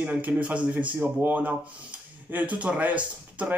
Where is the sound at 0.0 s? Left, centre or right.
Centre.